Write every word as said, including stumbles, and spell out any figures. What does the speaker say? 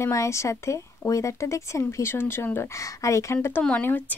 মায়ের সাথে। ওয়েদারটা দেখছেন ভীষণ সুন্দর। আর এখানটা তো মনে হচ্ছে।